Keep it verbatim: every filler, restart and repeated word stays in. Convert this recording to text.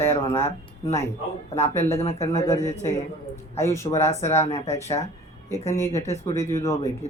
तयार होणार नाही. पण आपल्याला लग्न करणं गरजेचं आहे. आयुष्यभर असं राहण्यापेक्षा एखादी घटस्फोटित विधवा भेटली.